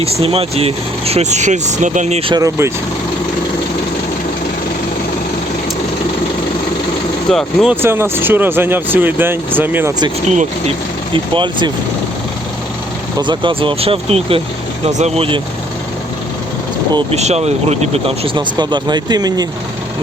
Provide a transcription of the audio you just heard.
Їх знімати і щось на дальніше робити. Так, ну це у нас вчора зайняв цілий день заміна цих втулок і пальців. Позаказував ще втулки на заводі. Пообіщали, вроді би там щось на складах знайти мені.